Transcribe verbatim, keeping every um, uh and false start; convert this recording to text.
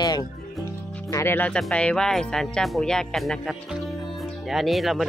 ง เดี๋ยวเราจะไปไหว้ศาลเจ้าปู่ย่ากันนะครับ เดี๋ยวอันนี้เรามา